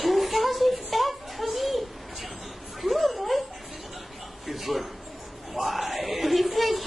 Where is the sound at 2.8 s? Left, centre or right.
Centre.